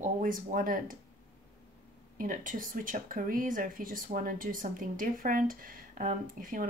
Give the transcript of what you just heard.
Always wanted, you know, to switch up careers, or if you just want to do something different, if you want